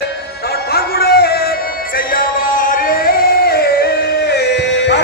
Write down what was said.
நான் பாங்குடே செய்யவாரே.